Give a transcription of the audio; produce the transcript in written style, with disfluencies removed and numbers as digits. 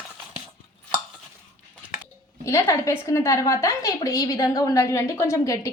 ఇలా తడిపేసుకున్న తర్వాత ఇంకా ఇప్పుడు ఈ విధంగా ఉండాలి చూడండి, కొంచెం గట్టి.